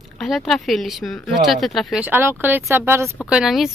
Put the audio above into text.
Ale trafiliśmy. Znaczy ty trafiłeś, ale okolica bardzo spokojna, nic.